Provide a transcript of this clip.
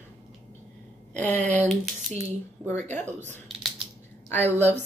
and see where it goes. I love